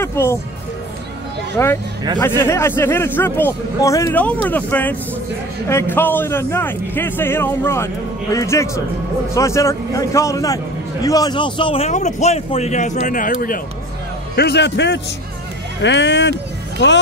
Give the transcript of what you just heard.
Triple, right? Yes, I said hit a triple or hit it over the fence and call it a night. You can't say hit a home run or you jinx it. So I said I call it a night. You guys all saw what happened. I'm going to play it for you guys right now. Here we go. Here's that pitch. And